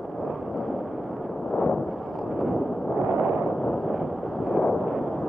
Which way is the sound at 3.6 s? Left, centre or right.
Centre.